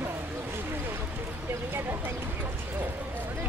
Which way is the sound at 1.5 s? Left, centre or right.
Right.